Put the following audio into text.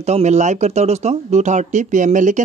मैं लाइव करता हूँ दोस्तों 2:30 PM में, लेकिन।